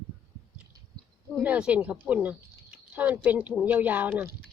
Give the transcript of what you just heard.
ดูแล้วเส้นข้าวปุ้นนะ ถ้ามันเป็นถุงยาวๆนะ